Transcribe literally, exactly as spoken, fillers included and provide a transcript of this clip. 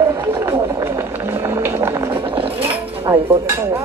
아, 이거.